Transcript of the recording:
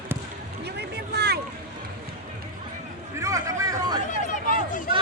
Не выбивай. Вперед, обыгрывай!